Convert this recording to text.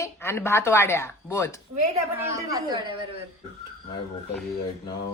आणि भातवाड्या both. Weight, आपण interview. My focus is right now.